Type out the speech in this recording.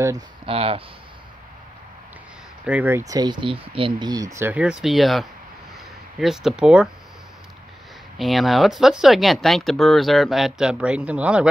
Very, very tasty indeed. So here's the pour. And let's again thank the brewers there at Bradenton. On their